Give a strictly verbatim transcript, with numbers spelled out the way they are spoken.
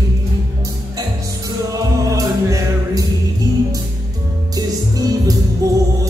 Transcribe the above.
Extraordinary. E is even more.